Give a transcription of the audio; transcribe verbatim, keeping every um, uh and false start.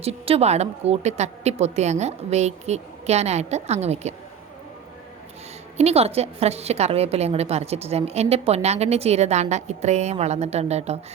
ചുറ്റുപാടും കൂട്ടി തട്ടിപ്പൊത്തി അങ്ങ് വേവിക്കാനായിട്ട് അങ്ങ് വെക്കും. ഇനി കുറച്ച് ഫ്രഷ് കറിവേപ്പിലയും കൂടി പറിച്ചിട്ട് എന്റെ പൊന്നാങ്കണ്ണി ചീര ദാണ്ട ഇത്രയും വളർന്നിട്ടുണ്ട് കേട്ടോ.